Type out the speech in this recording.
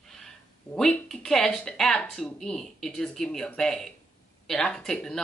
We could cash the attitude in. It just give me a bag. And I could take the